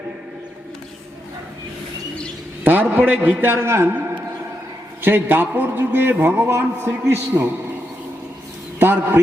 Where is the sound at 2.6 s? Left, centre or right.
Right.